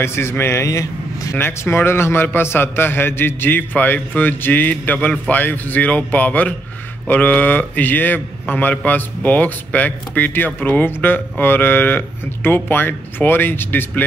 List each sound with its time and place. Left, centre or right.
0.0 s a man's voice: left
0.7 s vehicle: left
1.4 s a man's voice: left